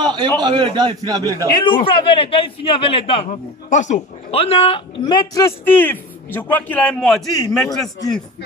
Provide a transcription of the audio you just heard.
Il ouvre avec les dents, il finit avec les dents. Il ouvre avec les dents, il finit avec les dents. Passo. On a Maître Steve. Je crois qu'il a un mot à dire, Maître Steve.